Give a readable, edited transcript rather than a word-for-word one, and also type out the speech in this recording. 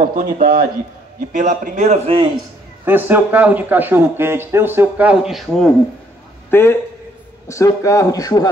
Oportunidade de, pela primeira vez, ter seu carro de cachorro-quente, ter o seu carro de churro, ter o seu carro de churrasco.